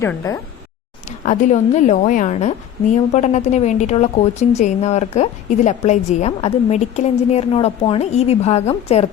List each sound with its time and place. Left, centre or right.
0.0 s speech: centre
1.0 s a woman's voice: left